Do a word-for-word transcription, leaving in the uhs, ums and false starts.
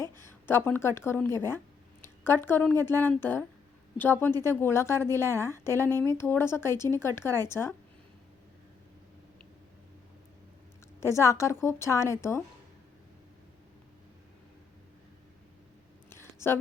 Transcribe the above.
तो आपण कट करून घेऊया. कट करून घेतल्यानंतर जो आपण तिथे गोलाकार दिला आहे ना त्याला नेहमी थोडंसं कैचीने कट करायचं, त्याचा आकार खूप छान येतो.